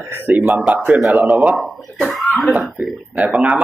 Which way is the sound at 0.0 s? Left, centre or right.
Right.